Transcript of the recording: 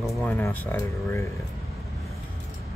One outside of the red.